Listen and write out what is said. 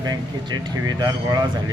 बँकेचे ठेवीदार गोळा झाले.